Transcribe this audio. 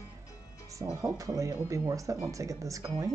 So hopefully it will be worth it once I get this going.